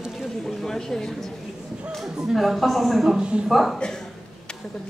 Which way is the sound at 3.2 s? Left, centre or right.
Centre.